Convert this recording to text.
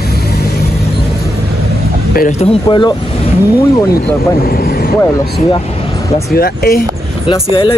Pero esto es un pueblo muy bonito. Bueno, pueblo, ciudad. La ciudad es la ciudad de la